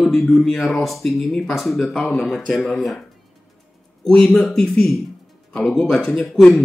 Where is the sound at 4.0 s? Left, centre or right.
Centre.